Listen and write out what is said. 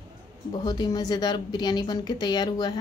बहुत ही मज़ेदार बिरयानी बन के तैयार हुआ है।